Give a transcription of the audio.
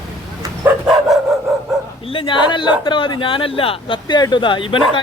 ഇല്ല, ഞാനല്ല ഉത്തരവാദി, ഞാനല്ല, സത്യമായിട്ടും. ഇതാ ഇവനെ.